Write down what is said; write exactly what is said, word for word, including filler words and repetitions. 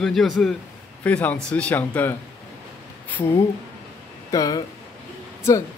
尊就是非常慈祥的福德正。